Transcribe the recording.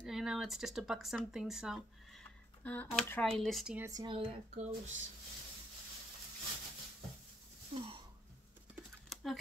I know it's just a buck something, so I'll try listing it, see how that goes. Oh.